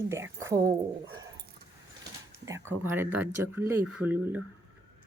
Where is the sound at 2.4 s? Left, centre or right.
Centre.